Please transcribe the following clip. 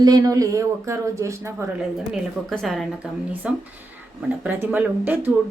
లేని వాళ్ళు ఏ ఒక్క రోజు చేసినా పర్వాలేదు, కానీ నెలకొక్కసారైనా కనీసం మన ప్రతిమలు ఉంటే.